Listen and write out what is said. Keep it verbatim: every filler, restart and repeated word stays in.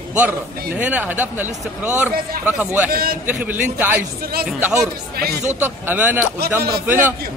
بره. إحنا هنا هدفنا الاستقرار رقم واحد. انتخب اللي انت عايزه، انت حر، بس صوتك امانه قدام ربنا.